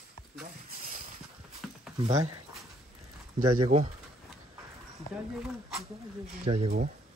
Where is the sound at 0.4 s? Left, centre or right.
Right.